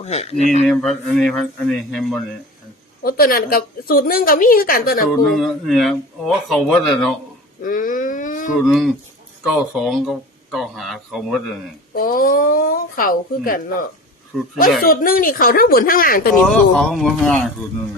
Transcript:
5 นี่ อันนี้เห็นบ่นี่ โอ้ ตัวนั้นกับสูตรหนึ่งก็มีคือกันตัวนั้น สูตรหนึ่งเนี่ย โอ้ เข้าหมดเลยเนาะ สูตรหนึ่ง 92 กับ 95 เข้าหมดเลยนี่ โอ้ เข้าคือกันเนาะ สูตรที่แรก โอ้ สูตรหนึ่งนี่เข้าทั้งบนทั้งล่างตัวนี้ เออ ปู่ เข้าทั้งบนทั้งล่างสูตรหนึ่ง